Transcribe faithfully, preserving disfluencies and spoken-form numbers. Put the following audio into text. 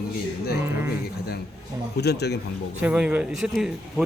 게 있는데 결국 이게 가장 고전적인 방법으로. 제가 이거 이 세팅.